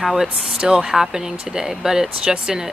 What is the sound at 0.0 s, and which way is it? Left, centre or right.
Speech, centre.